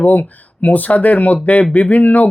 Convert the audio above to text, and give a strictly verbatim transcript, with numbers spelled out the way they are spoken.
এবং মোসাদের মধ্যে বিভিন্ন।